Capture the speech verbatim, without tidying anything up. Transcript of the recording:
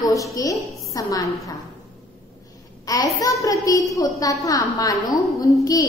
कोश के समान था। ऐसा प्रतीत होता था मानो उनके।